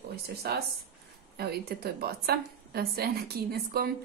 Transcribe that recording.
Oyster sauce. Evo vidite, to je boca. Sve je na kineskom.